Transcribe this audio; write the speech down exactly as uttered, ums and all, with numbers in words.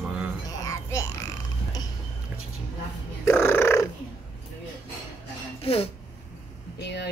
吗？来亲亲。一个。